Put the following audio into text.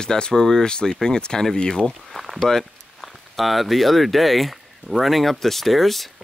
That's where we were sleeping. It's kind of evil. But the other day, running up the stairs,